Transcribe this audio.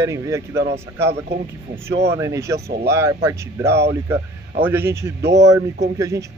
Querem ver aqui da nossa casa, como que funciona, energia solar, parte hidráulica, onde a gente dorme, como que a gente